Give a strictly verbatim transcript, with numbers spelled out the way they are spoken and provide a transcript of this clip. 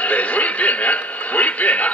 Where you been, man? Where you been?